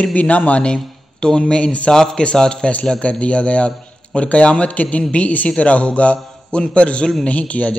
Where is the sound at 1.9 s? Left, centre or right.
Left.